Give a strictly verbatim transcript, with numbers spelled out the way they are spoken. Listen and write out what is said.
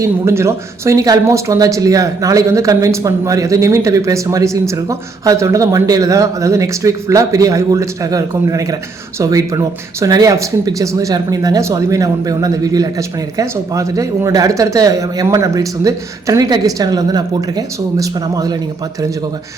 முடிஞ்சிடும். ஸோ இன்றைக்கி ஆல்மோஸ்ட் வந்தாச்சு இல்லையா? நாளைக்கு வந்து கன்வின்ஸ் பண்ணுற மாதிரி, அது நிவின் போய் பேசுகிற மாதிரி சீன்ஸ் இருக்கும். அது தொடர்ந்து மண்டேல தான், அதாவது நெக்ஸ்ட் வீக் ஃபுல்லாக பெரிய ஹை வோல்டேஜ் டாக இருக்கும்னு நினைக்கிறேன். ஸோ வெயிட் பண்ணுவோம். ஸோ நிறைய அப்ஸ்கிரீன் பிக்சர்ஸ் வந்து ஷேர் பண்ணியிருந்தாங்க. ஸோ அதுவுமே நான் one by one அந்த வீடியோவில் அட்டாச் பண்ணியிருக்கேன். ஸோ பார்த்துட்டு உங்களோட அடுத்தடுத்த எம்என் அப்டேட்ஸ் வந்து ட்ரெண்டி டாக்கீஸ் சேனலில் வந்து நான் போட்டிருக்கேன். ஸோ மிஸ் பண்ணாமல் அதில் நீங்கள் பார்த்து தெரிஞ்சுக்கோங்க.